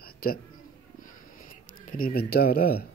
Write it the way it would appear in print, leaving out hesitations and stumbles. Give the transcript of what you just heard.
ເຈົ້າ ຜູ້ນີ້ແມ່ນເຈົ້າເດີ.